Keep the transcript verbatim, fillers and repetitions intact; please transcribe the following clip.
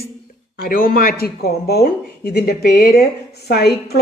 Aromatic compound. ഇതിന്റെ പേര് cyclo.